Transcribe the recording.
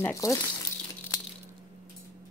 Necklace.